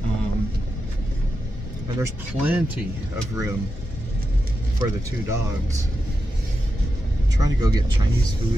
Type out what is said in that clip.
And there's plenty of room for the two dogs. I'm trying to go get Chinese food.